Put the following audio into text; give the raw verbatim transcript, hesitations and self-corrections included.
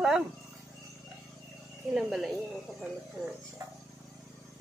Lang. Ilang bala niya ang kabalot na siya.